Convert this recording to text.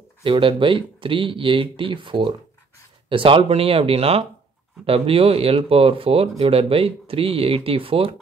Divided by 384. இதை solve பண்ணீங்க அப்படின்னா WL power 4 divided by 384.